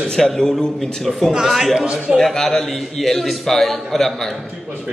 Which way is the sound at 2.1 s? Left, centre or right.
Centre.